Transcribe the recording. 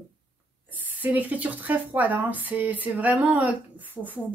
C'est une écriture très froide, hein. C'est vraiment, faut